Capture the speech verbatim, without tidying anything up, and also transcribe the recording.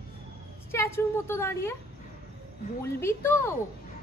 স্ট্যাচুর মতো দাঁড়িয়ে? বলবি তো।